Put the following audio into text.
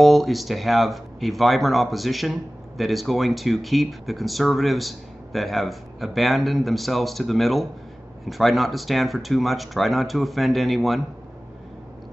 Goal is to have a vibrant opposition that is going to keep the Conservatives that have abandoned themselves to the middle and try not to stand for too much, try not to offend anyone.